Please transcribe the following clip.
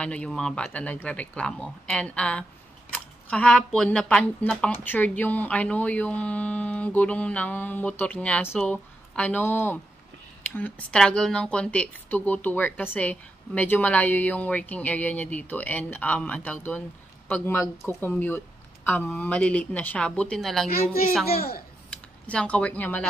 Ano, yung mga bata nagrereklamo. And kahapon na-punctured yung ano, yung gulong ng motor niya. So ano, struggle ng konti to go to work kasi medyo malayo yung working area niya dito and ang tawag doon, pag magko-commute, malilate na siya. Buti na lang yung isang ka-work niya.